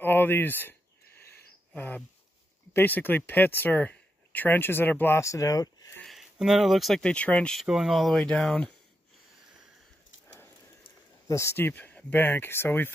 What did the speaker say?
All these basically pits or trenches that are blasted out. And then it looks like they trenched going all the way down the steep bank. So we